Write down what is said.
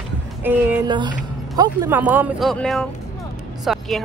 And hopefully my mom is up now, so I get